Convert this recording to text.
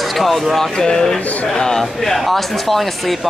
It's called Rocco's. Austin's falling asleep.